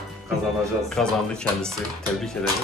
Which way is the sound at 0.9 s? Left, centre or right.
Centre.